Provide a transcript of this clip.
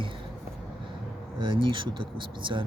Нішу таку спеціальну.